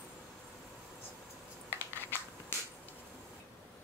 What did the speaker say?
(no speech)